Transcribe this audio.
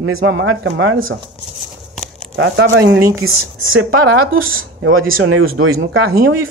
Mesma marca, Mars, ó. Tá? Tava em links separados, eu adicionei os dois no carrinho e